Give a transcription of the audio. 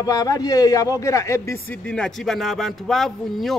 Abo abali eyo aboogera ABCD naki, bano abantu baavu nnyo.